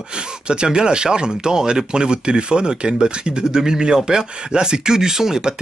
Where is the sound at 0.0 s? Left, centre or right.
Right.